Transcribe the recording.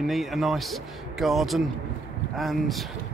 Neat, a nice garden and